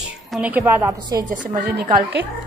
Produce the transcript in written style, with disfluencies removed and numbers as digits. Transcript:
होने के बाद आप इसे जैसे मर्जी निकाल के।